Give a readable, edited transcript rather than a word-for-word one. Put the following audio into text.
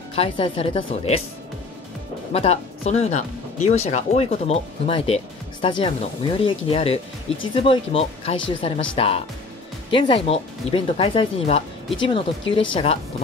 開催されたそうです。また、そのような利用者が多いことも踏まえて、スタジアムの最寄り駅である市坪駅も改修されました。現在もイベント開催時には一部の特急列車が止ま